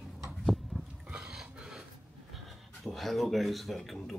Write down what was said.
तो hello guys, welcome to